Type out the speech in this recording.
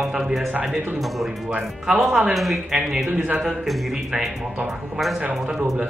Hotel biasa aja itu 50 ribuan. Kalau kalian weekendnya itu bisa ke Kediri naik motor. Aku kemarin sewa motor 12.